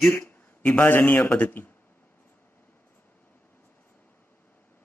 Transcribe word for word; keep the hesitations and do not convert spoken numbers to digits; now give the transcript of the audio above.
વિદ્યુત વિભાજનીય પદ્ધતિ.